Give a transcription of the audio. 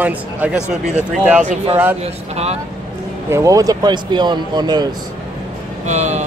I guess it would be the 3000 farad. Yes. Yeah, what would the price be on those?